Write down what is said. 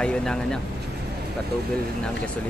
Tayo ng ano, patubil ng gasolina.